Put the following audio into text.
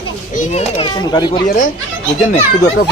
এখানে নোটারি করিয়ে রে, বুঝছেন না? শুধু একটা।